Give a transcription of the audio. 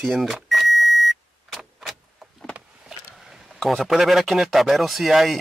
Enciende. Como se puede ver aquí en el tablero, sí hay